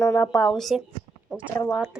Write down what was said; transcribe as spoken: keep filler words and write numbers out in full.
На паузі. Тривати.